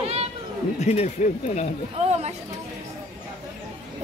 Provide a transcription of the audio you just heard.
Não tem defesa, não tem nada. Oh, mas...